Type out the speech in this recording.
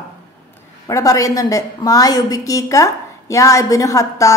ഇവിടെ പറയുന്നുണ്ട് മാ യുബിക്കീക യാ ഇബ്നു ഖത്താബ്.